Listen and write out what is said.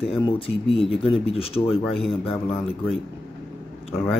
The MOTB, and you're going to be destroyed right here in Babylon the Great. All right?